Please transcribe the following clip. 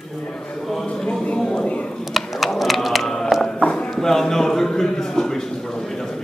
Well, no, there could be situations where it doesn't.